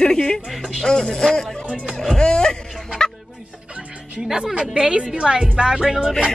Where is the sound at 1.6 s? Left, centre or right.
Right.